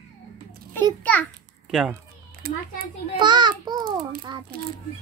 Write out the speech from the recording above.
क्या? पापो।